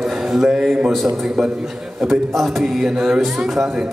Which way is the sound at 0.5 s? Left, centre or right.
Centre.